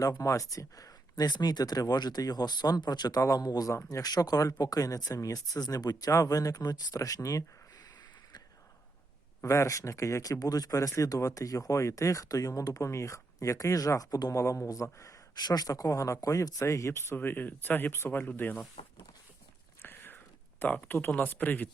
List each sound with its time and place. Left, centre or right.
0.0 s speech: left
3.2 s speech: left
6.1 s speech: left
9.4 s speech: left
17.2 s speech: left
19.8 s a sound: left
20.6 s speech: centre